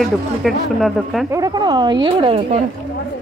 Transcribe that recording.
Duplicate ସୁନା ଦୋକାନ। ଏଗୁଡ଼ା କ'ଣ ଇଏ ଗୁଡ଼ା କ'ଣ?